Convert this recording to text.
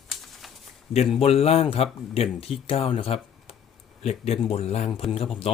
เด่นบนล่างครับ เด่นที่ 9 นะครับ เหล็กเด่นบนล่างเพิ่นครับผมเนาะ